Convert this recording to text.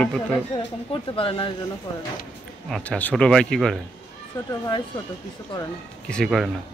সেরকম করতে পারে না, এই জন্য করে না। আচ্ছা, ছোট ভাই কি করে? ছোট ভাই ছোট, কিছু করে না। কিছু করে না।